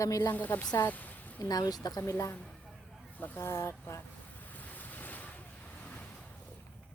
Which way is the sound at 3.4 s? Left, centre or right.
Left.